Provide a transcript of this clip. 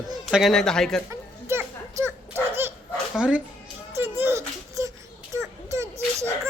सगळ्यांना एकदा हाय कर. अरे.